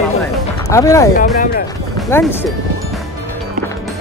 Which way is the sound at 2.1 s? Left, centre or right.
Centre.